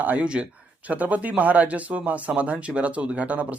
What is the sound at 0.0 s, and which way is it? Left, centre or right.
Speech, right.